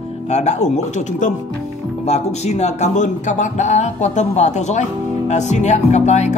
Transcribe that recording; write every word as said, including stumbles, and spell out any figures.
đã ủng hộ cho trung tâm. Và cũng xin cảm ơn các bác đã quan tâm và theo dõi. Xin hẹn gặp lại.